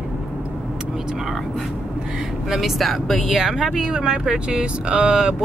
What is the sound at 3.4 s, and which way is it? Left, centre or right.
Speech, centre.